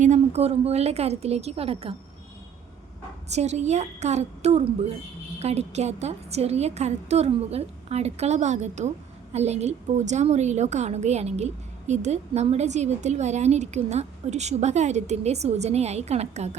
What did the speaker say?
ഇനി നമുക്ക് ഉറുമ്പുകളുടെ കാര്യത്തിലേക്ക് കടക്കാം. ചെറിയ കറുത്ത ഉറുമ്പുകൾ, കടിക്കാത്ത ചെറിയ കറുത്ത ഉറുമ്പുകൾ അടുക്കള ഭാഗത്തോ അല്ലെങ്കിൽ പൂജാമുറിയിലോ കാണുകയാണെങ്കിൽ ഇത് നമ്മുടെ ജീവിതത്തിൽ വരാനിരിക്കുന്ന ഒരു ശുഭകാര്യത്തിന്റെ സൂചനയായി കണക്കാക്കാം.